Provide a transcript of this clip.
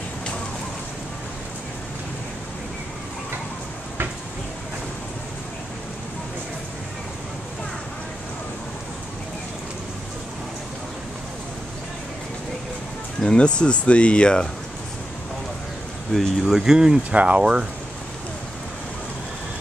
And this is the Lagoon Tower.